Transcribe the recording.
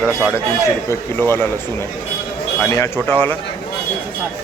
350 रुपये किलोवाला लसूण आहे. आणि हा छोटावाला?